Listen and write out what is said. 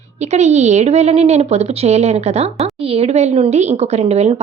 ఇక్కడ ఈ 7,000ని నేను పొదుపు చేయలేను కదా. ఈ 7,000 నుండి ఇంకొక 2,000ని.